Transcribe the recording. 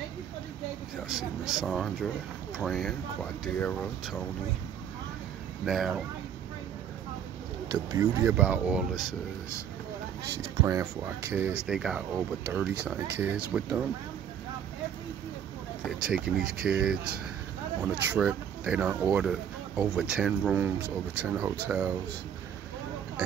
Y'all see Miss Sandra praying, Quadira, Tony. Now, the beauty about all this is she's praying for our kids. They got over 30-something kids with them. They're taking these kids on a trip. They done ordered over 10 rooms, over 10 hotels.